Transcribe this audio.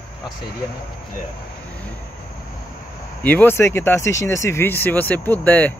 Parceria, né? É. E você que está assistindo esse vídeo, se você puder